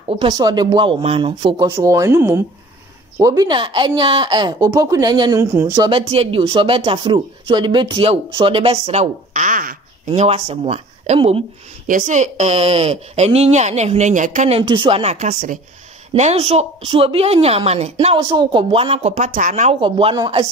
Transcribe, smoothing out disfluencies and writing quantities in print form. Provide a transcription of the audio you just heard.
Wopɛ sɛ ɔde boa wɔ man no, focus wɔ ɛno mmom. Obi na anya Opoku na anya no nku, sɛ ɔbɛte adi o, sɛ ɔbɛtafere o, sɛ ɔde bɛtua o, sɛ ɔde bɛsra o, aa, ɛnyɛ w'asɛm a. Mmom yɛsɛ ani nya na ɛhwene nya, ɛka nantu so a na aka serɛ. Nanso sɛ obi anya amane na wo sɛ wokɔboa no akɔpata anaa wokɔboa no.